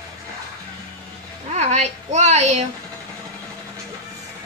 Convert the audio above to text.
Alright, where are you?